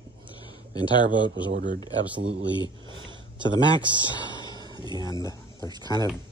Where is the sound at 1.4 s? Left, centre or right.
Right.